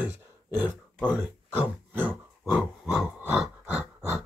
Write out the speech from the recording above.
If only come now.